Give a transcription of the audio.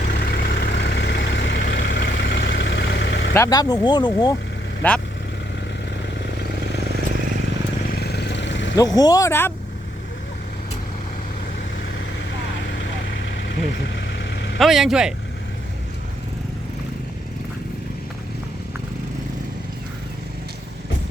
ดับดับหนุกหูหนุกหูดับ หนุกหูดับ เอาไปยังช่วย